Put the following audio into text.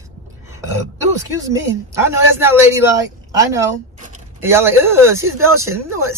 Oh, excuse me. I know that's not ladylike. I know. And y'all like, ugh, she's belching. You know what?